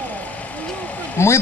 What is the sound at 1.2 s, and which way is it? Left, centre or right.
Speech, left.